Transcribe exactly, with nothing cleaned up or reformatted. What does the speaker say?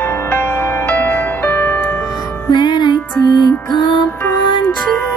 When I think upon Jesus.